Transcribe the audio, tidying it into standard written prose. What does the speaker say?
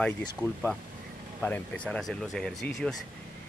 Hay disculpa para empezar a hacer los ejercicios.